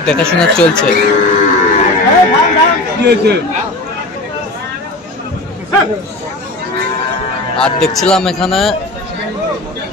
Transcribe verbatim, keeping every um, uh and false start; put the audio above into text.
দেখাশোনা চলছে। আর দেখছিলাম এখানে।